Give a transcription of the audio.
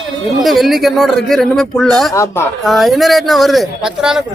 ரெண்டு வெள்ளிக்கண்ணோட இருக்கு, ரெண்டுமே புள்ள. ஆமா. என்ன ரேட்னா வருது? 10 ரூபா.